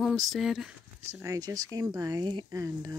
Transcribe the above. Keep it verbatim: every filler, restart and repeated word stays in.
Homestead. So I just came by and uh,